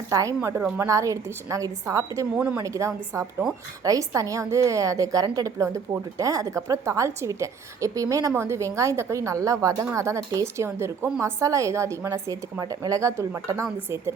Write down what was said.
Time மட்டும் ரொம்ப நேரம் எடுத்துக்கிச்சு. நாங்கள் இது சாப்பிட்டதே 3 மணிக்கு தான் வந்து சாப்பிட்டோம். ரைஸ் தனியாக வந்து அதை கரண்ட் அடுப்பில் வந்து போட்டுட்டேன். அதுக்கப்புறம் தாளித்து விட்டேன். எப்பயுமே நம்ம வந்து வெங்காயம் தக்காளி நல்லா வதங்கினா தான் அந்த டேஸ்ட்டே வந்து இருக்கும். மசாலா எதுவும் அதிகமாக நான் சேர்த்துக்க மாட்டேன். மிளகாத்தூள் மட்டும் தான் வந்து சேர்த்து.